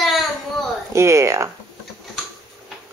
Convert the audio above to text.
More. Yeah.